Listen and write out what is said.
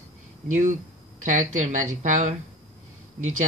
New character and magic power. New